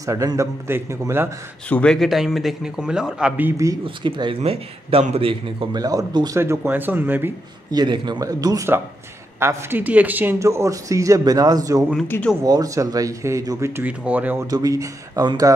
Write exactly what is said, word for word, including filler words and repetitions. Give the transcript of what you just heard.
Sudden dump देखने को मिला, सुबह के टाइम में देखने को मिला और अभी भी उसकी प्राइस में डंप देखने को मिला। और दूसरे जो कॉइन्स हैं उनमें भी ये देखने को मिला। दूसरा F T T exchange जो और सी जे बिनांस जो उनकी जो वॉर चल रही है, जो भी ट्वीट वॉर है और जो भी उनका।